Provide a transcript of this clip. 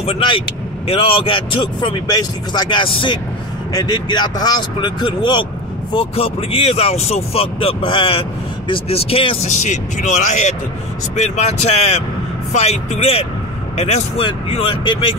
Overnight, it all got took from me basically because I got sick and didn't get out the hospital and couldn't walk for a couple of years. I was so fucked up behind this cancer shit, you know, and I had to spend my time fighting through that. And that's when, you know, it make